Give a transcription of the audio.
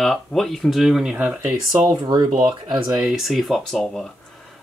What you can do when you have a solved Roux block as a CFOP solver.